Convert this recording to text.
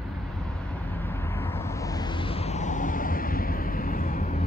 (no speech)